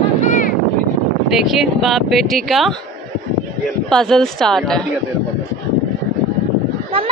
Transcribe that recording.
देखिए बाप बेटी का पजल स्टार्ट है।